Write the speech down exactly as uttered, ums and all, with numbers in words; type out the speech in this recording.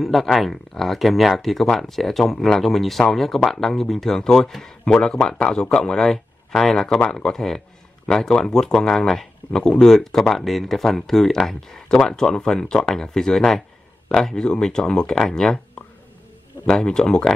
Đăng ảnh à, kèm nhạc thì các bạn sẽ cho làm cho mình như sau nhé. Các bạn đăng như bình thường thôi. Một là các bạn tạo dấu cộng ở đây, hai là các bạn có thể đây, các bạn vuốt qua ngang này, nó cũng đưa các bạn đến cái phần thư viện ảnh. Các bạn chọn phần chọn ảnh ở phía dưới này. Đây, ví dụ mình chọn một cái ảnh nhé. Đây, mình chọn một cái ảnh.